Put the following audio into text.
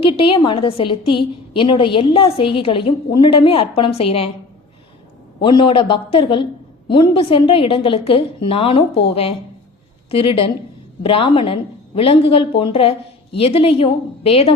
உன்கிட்டயே மனதை செலுத்தி என்னோட எல்லா செய்கைகளையும் உன்னிடமே அர்ப்பணம் செய்கிறேன். உன்னோட பக்தர்கள் முன்பு சென்ற இடங்களுக்கு நானும் போவேன். திருடன், பிராமணன், விலங்குகள் போன்ற எதுலையும் பேதம்.